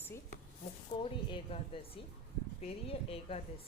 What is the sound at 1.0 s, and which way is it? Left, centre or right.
Speech, left.